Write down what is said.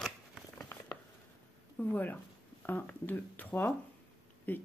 Voilà. 1, 2, 3 et